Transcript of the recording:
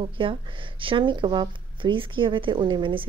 हो गया। शामी कबाब फ्रीज़ किए हुए थे, उन्हें मैंने।